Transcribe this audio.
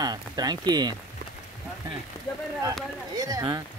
Tranqui. Yo perreo sola. Ajá.